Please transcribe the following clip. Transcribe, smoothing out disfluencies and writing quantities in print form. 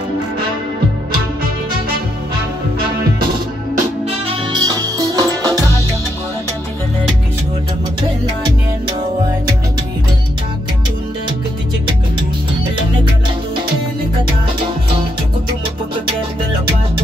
(no speech)